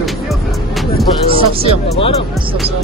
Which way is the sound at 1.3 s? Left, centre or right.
Centre.